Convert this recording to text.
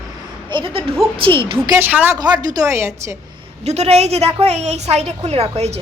এটা তো ঢুকছি, ঢুকে সারা ঘর জুতো হয়ে যাচ্ছে। জুতোটা এই যে দেখো, এই সাইডে খুলে রাখো, এই যে।